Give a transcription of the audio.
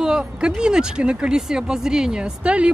Кабиночки на колесе обозрения стали